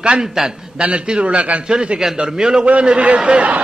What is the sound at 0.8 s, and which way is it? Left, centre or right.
Speech, right.